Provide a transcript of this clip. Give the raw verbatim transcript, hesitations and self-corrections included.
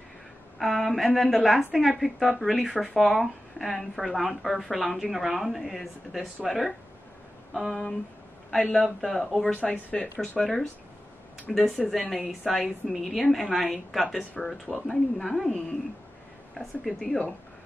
Um, and then the last thing I picked up really for fall and for lounge or for lounging around is this sweater. Um, I love the oversized fit for sweaters. This is in a size medium and I got this for twelve ninety-nine. That's a good deal.